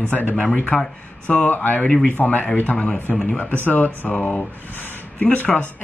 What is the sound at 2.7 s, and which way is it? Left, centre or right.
Speech, left.